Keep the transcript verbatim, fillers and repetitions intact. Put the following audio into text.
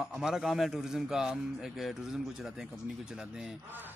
हमारा काम है टूरिज़्म का, हम एक टूरिज़्म को चलाते हैं, कंपनी को चलाते हैं।